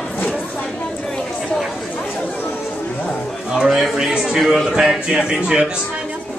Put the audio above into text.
All right, race 2 of the Pack Championships.